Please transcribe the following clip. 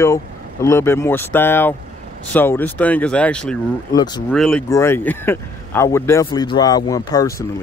A little bit more style. So this thing is actually looks really great. I would definitely drive one personally.